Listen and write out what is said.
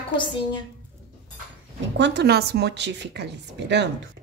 Cozinha. Enquanto o nosso moti fica ali esperando,